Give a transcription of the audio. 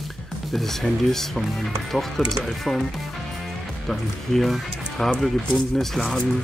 Das Handy ist von meiner Tochter, das iPhone. Dann hier kabelgebundenes Laden.